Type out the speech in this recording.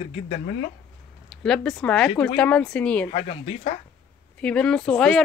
جدا منه. لبس معاكم شتوي. ل8 سنين. حاجة نظيفة. في منه صغير.